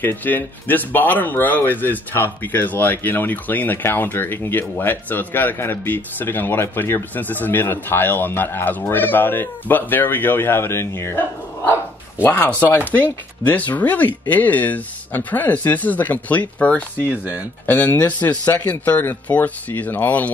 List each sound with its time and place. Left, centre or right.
0.0 s speech: left
12.2 s speech: left
17.0 s speech: centre
17.6 s speech: left